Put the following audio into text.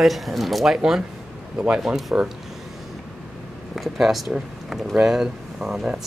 And the white one for the capacitor, and the red on that.